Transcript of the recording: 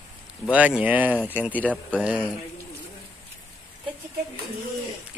Banyak yang tidak dapat. Kecil-kecil.